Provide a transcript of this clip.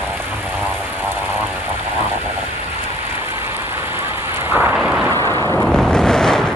(no speech)